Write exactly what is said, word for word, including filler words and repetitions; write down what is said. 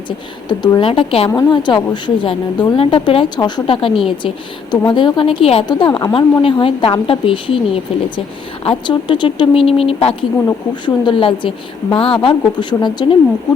তো দোলনাটা কেমন হয়েছে অবশ্যই জানো। দোলনাটা প্রায় ছশো টাকা নিয়েছে। তোমাদের ওখানে কি এত দাম? আমার মনে হয় দামটা বেশিই নিয়ে ফেলেছে। আর ছোট্ট ছোট্ট মিনি মিনি পাখিগুলো খুব সুন্দর লাগছে। মা আবার গোপুসোনার জন্য মুকুট।